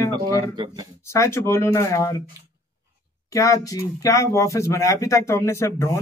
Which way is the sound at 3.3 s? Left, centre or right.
Centre.